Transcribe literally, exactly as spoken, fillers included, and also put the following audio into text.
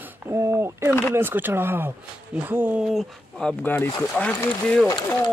वो एम्बुलेंस को चढ़ाओ। वो अब गाड़ी को आगे दो।